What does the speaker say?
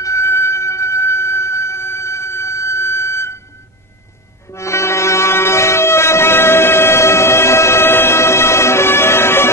(no speech)